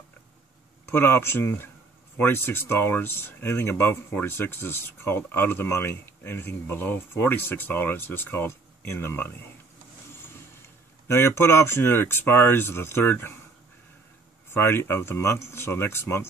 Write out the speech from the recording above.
Put option $46. Anything above 46 is called out of the money. Anything below $46 is called in the money. Now your put option expires the third Friday of the month, so next month.